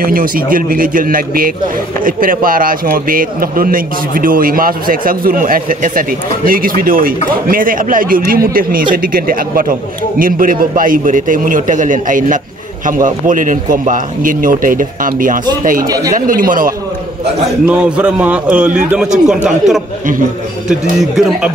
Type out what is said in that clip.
Ñëw si jël bi nga jël nag beeg préparation beeg, ndax doon nañ gis vidéo yi Mansour Seck chaque jour mu estati ñuy gis vidéo yi. Mais tey Ablaye Diop lii mu def nii sa diggante ak Batom, ngeen bëre ba bàyyi bëre, tey mu ñëw tegal leen ay nag, xam nga boole leen combat, ngeen ñëw tey def ambiance, tey lan nga ñu mën a wax? Non, vraiment lii dama ci kontaan trop. Te di gërëm.